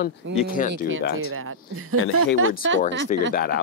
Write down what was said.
You can't do that. And Hayward Score has figured that out.